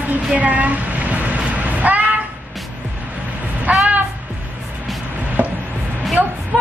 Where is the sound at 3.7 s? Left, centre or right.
Right.